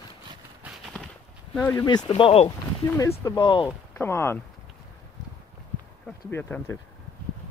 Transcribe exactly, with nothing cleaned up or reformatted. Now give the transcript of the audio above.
No, you missed the ball. You missed the ball. Come on. You have to be attentive.